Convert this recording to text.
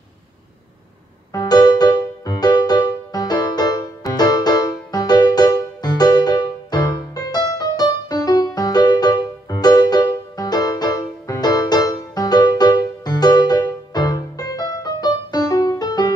(no speech)